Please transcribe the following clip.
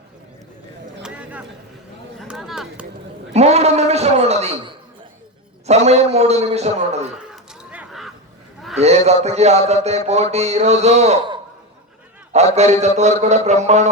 3 నిమిషములున్నది సమయం, 3 నిమిషములున్నది. ఏ జతకి ఆ జతే పోటీ ఈరోజు. ఆఖరి జత వరకు కూడా బ్రహ్మాండం.